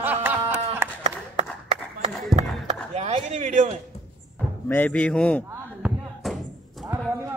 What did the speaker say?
ये आएगी नहीं वीडियो में। मैं भी हूँ।